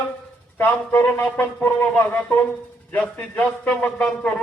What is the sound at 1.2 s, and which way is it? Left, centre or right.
A man's voice, centre.